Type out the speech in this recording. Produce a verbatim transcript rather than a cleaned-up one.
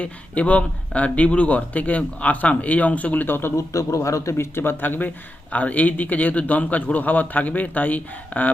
এবং ডিব্রুগড় থেকে আসাম এই অংশগুলিতে, অর্থাৎ উত্তর পূর্ব ভারতে বৃষ্টিপাত থাকবে। আর এই দিকে যেহেতু দমকা ঝোড়ো হাওয়া থাকবে, তাই।